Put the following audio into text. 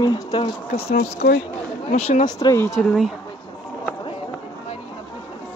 Так, Костромской машиностроительный.